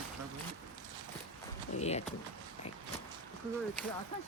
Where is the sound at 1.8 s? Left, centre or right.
Centre.